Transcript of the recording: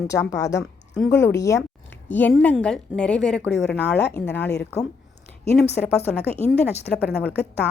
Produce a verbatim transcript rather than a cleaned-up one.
ஒன்றாம் பாதம். உங்களுடைய எண்ணங்கள் நிறைவேறக்கூடிய ஒரு நாளாக இந்த நாள் இருக்கும். இன்னும் சிறப்பாக சொன்னாக்க இந்த நட்சத்திரம் பிறந்தவங்களுக்கு.